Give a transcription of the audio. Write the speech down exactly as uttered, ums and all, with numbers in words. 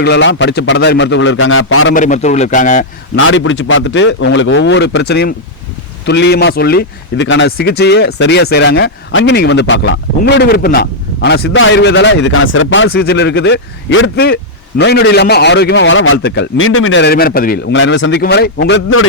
எல்லாம் படிச்ச பட்டதாரி மருத்துவர்கள் இருக்காங்க, பாரம்பரிய மருத்துவர்கள் இருக்காங்க. நாடி பிடிச்சு பார்த்துட்டு உங்களுக்கு ஒவ்வொரு பிரச்சனையும் துல்லியமாக சொல்லி இதுக்கான சிகிச்சையை சரியாக செய்கிறாங்க. அங்கே நீங்கள் வந்து பார்க்கலாம், உங்களுடைய விருப்பம் தான். ஆனால் சித்தா ஆயுர்வேதால இதுக்கான சிறப்பான சிகிச்சைகள் இருக்குது. எடுத்து நோய் நொடி இல்லாமல் ஆரோக்கியமாக வாழ வாழ்த்துக்கள். மீண்டும் இந்த அருமையான பதிவில் உங்களை அனைவரும் சந்திக்கும் வரை உங்களுக்கு.